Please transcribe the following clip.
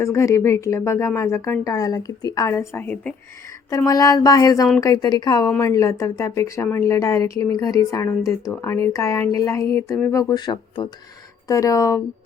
घरी भेटलं. बघा माझा कंटाळाला किती आळस आहे ते. तर मला आज बाहेर जाऊन काहीतरी खावं म्हणलं तर त्यापेक्षा म्हणलं डायरेक्टली मी घरीच आणून देतो. आणि काय आणलेलं आहे हे तुम्ही बघू शकतो. तर.